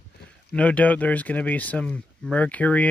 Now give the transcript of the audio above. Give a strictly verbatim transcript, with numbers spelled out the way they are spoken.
No doubt there's gonna be some mercury.